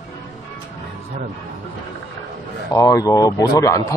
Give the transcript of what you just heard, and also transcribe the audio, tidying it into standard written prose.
아, 이거 모서리 안 타.